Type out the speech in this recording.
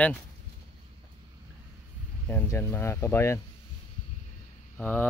Yan. Yan dyan mga kabayan.